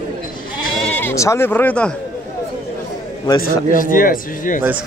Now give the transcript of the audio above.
شحال اللي بالرضا؟ الله يسخر. جديات. الله يسخر.